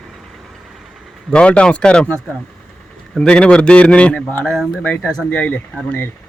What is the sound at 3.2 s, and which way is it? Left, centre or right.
Speech, centre.